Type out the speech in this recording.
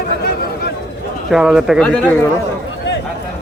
4000 টাকা বিক্রি হয়ে গেল।